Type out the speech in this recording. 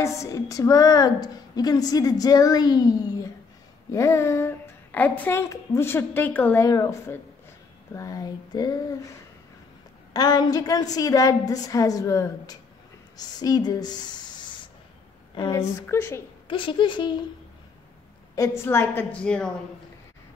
It worked. You can see the jelly. Yeah. I think we should take a layer of it. Like this. And you can see that this has worked. See this. And it's squishy. Squishy, squishy. It's like a jelly.